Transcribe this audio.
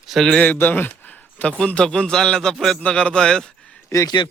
सगळे एकदम थकून थकून चालण्याचा प्रयत्न करत आहेत. एक एक.